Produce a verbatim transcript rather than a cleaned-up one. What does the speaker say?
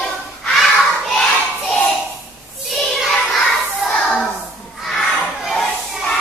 I'll get it. See my muscles. I push.